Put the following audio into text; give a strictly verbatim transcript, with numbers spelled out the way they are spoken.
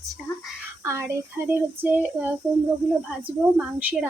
আর এখানে হচ্ছে কুমড়োগুলো ভাজবো মাংসের।